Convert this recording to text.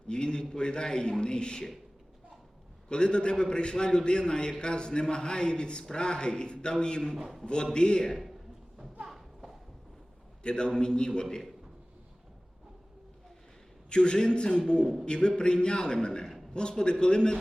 І він відповідає їм нижче. Коли до тебе прийшла людина, яка знемагає від спраги, і ти дав їм води, ти дав мені води. Чужинцем був, і ви прийняли мене. Господи, коли ми